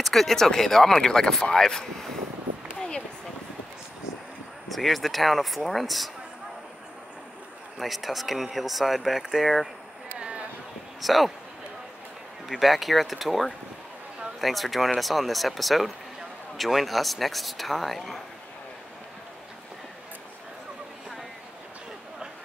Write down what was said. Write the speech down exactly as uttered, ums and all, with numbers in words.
It's good. It's okay though. I'm gonna give it like a five. I give it six. So here's the town of Florence. Nice Tuscan hillside back there. So, we'll be back here at the tour. Thanks for joining us on this episode. Join us next time.